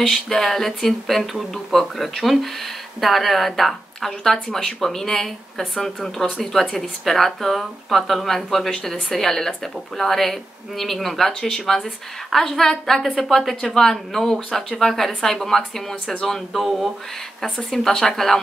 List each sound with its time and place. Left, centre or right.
0.0 s speech: centre